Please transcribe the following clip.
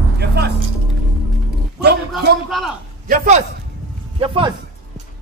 Yɛ fast. Jom, jom. Yɛ fast. Yɛ fast.